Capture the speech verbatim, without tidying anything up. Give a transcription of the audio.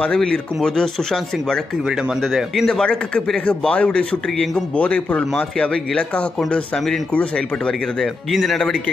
பதவியில் இருக்கும்போது சுஷாந்த் சிங் வழக்கு இவரிடம் வந்தது. இந்த வழக்குக்கு பிறகு பாலிவுட்டை சுற்றி இயங்கும் போதைப் பொருள் மாஃபியாவை இலக்காக கொண்டு சமீரின் குழு செயல்பட்டு வருகிறது. இந்த நடவடிக்கை.